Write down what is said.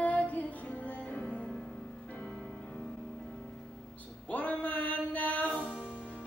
If you let. So what am I now?